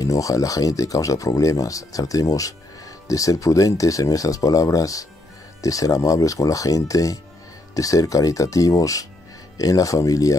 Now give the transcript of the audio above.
Enoja a la gente, causa problemas. Tratemos de ser prudentes en nuestras palabras, de ser amables con la gente, de ser caritativos en la familia.